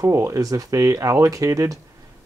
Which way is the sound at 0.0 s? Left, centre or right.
Right.